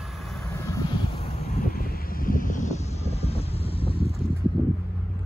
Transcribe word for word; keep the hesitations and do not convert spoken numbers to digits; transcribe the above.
(no speech)